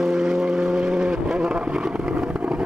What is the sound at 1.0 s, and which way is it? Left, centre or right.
Vehicle, right.